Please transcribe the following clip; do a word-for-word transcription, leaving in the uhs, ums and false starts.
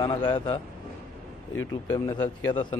गाना गाया था। यूट्यूब पे हमने सर्च किया था।